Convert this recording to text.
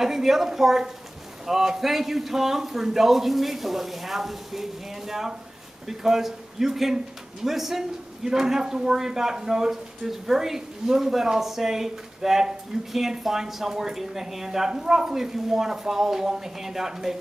I think the other part, thank you, Tom, for indulging me to let me have this big handout, because you can listen, you don't have to worry about notes. There's very little that I'll say that you can't find somewhere in the handout. And roughly, if you want to follow along the handout and make